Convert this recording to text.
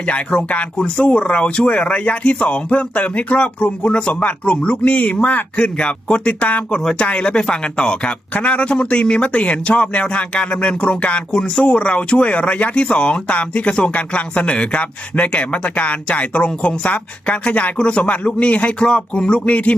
ยายโครงการคุณสู้เราช่วยระยะที่ 2 เพิ่มเติมให้ครอบคลุมคุณสมบัติกลุ่มลูกหนี้มากขึ้นครับ กดติดตามกดหัวใจและไปฟังกันต่อครับ คณะรัฐมนตรีมีมติเห็นชอบแนวทางการดำเนินโครงการคุณสู้เราช่วยระยะที่ 2 ตามที่กระทรวงการคลังเสนอครับ ได้แก่มาตรการจ่ายตรงคงทรัพย์ การขยายคุณสมบัติลูกหนี้ให้ครอบคลุมลูกหนี้ที่